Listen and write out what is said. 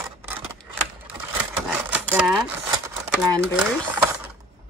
Like that. Flanders.